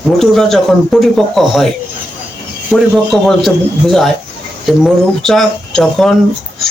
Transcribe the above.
মধুটা যখন পরিপক্ক হয়, পরিপক্ক বলতে বোঝায় যে মৌচাক যখন